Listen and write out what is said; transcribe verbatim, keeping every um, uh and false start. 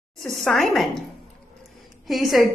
This is Simon. He's a